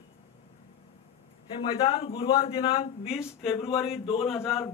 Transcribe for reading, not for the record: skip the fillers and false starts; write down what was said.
हे मैदान गुरुवार दिनांक 20 फेब्रुवारी 2000.